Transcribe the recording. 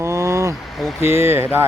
โอเคได้